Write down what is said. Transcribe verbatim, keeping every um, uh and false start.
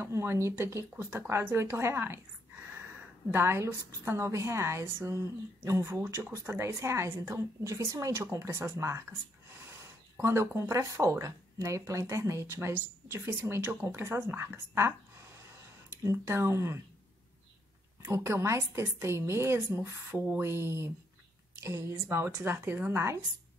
Um Anitta que custa quase oito reais. Dailus custa nove reais, um, um Vult custa dez reais. Então, dificilmente eu compro essas marcas. Quando eu compro é fora, né, pela internet, mas dificilmente eu compro essas marcas, tá? Então, o que eu mais testei mesmo foi é, esmaltes artesanais.